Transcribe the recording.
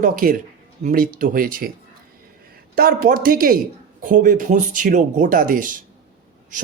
পর্যটকের মৃত্যু হয়েছে। তারপর থেকেই ক্ষোভে ফুঁসছিল গোটা দেশ।